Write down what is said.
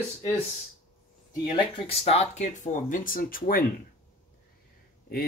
This is the electric start kit for Vincent Twin.